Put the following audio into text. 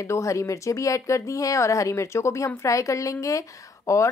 2 हरी मिर्चें भी ऐड कर दी हैं और हरी मिर्चों को भी हम फ्राई कर लेंगे। और